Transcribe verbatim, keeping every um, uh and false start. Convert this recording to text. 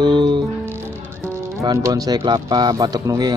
Bahan bonsai kelapa batok nungging.